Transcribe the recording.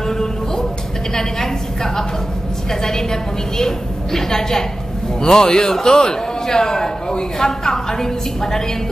Dulu terkenal dengan sikap apa? Sikap zalim dan memilih darjat. Oh, ya betul. Pantang ada muzik pada yang tu.